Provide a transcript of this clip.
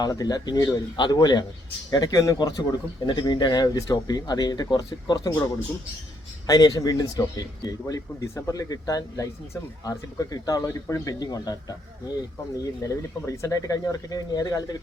കാണത്തില്ല, പിന്നീട് വരും. അതുപോലെയാണ് ഇടയ്ക്ക് ഒന്ന് കുറച്ച് കൊടുക്കും, എന്നിട്ട് വീണ്ടും അങ്ങനെ ഒരു സ്റ്റോപ്പ് ചെയ്യും. അത് കഴിഞ്ഞിട്ട് കുറച്ചും കൂടെ കൊടുക്കും, അതിനുശേഷം വീണ്ടും സ്റ്റോപ്പ് ചെയ്യും. ഇതുപോലെ ഇപ്പം ഡിസംബറിൽ കിട്ടാൻ ലൈസൻസും RC ബുക്കൊക്കെ കിട്ടാനുള്ളവർ ഇപ്പോഴും പെൻഡിങ് ഉണ്ടായിട്ടാണ്. ഈ നിലവിലിപ്പം റീസെന്റായിട്ട് കഴിഞ്ഞവർക്കൊക്കെ ഇനി ഏത് കാലത്ത്.